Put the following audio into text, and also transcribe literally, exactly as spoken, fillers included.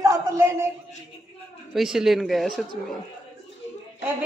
तो लेने। पैसे लेने गया सच में।